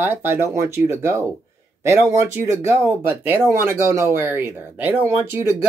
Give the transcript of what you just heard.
Life, I don't want you to go. They don't want you to go, but they don't want to go nowhere either. They don't want you to go.